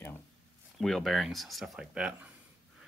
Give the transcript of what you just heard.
wheel bearings, stuff like that.